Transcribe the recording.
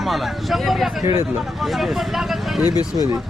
खेड्यातलं ABS मध्ये.